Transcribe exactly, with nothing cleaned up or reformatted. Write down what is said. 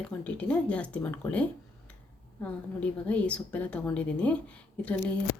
ಕ್ವಾಂಟಿಟಿನ ಜಾಸ್ತಿ ಮಾಡ್ಕೊಳ್ಳಿ. ನೋಡಿ, ಇವಾಗ ಈ ಸೊಪ್ಪೆಲ್ಲ ತೊಗೊಂಡಿದ್ದೀನಿ. ಇದರಲ್ಲಿ.